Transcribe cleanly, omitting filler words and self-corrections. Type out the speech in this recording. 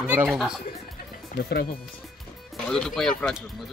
Ne fura papuci. Ne fură papuci. Mă duc după el, fraților, mă duc.